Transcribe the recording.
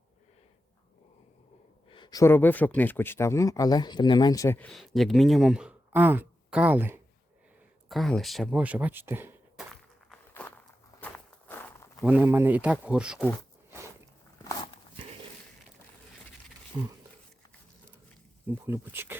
Що робив, що книжку читав, ну, але тим не менше, як мінімум. А, кали. Кали ще, боже, бачите? Вони в мене і так в горшку. О, бульбочки.